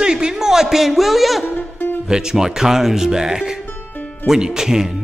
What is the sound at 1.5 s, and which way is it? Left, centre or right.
Music, left.